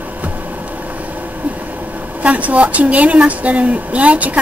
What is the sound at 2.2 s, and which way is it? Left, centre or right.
A woman's voice, right.